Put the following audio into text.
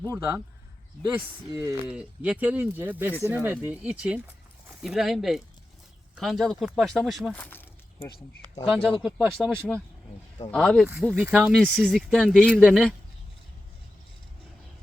Buradan yeterince beslenemediği için İbrahim Bey, kancalı kurt başlamış mı? Başlamış. Kancalı kurt başlamış mı? Tamam. Abi bu vitaminsizlikten değil de ne?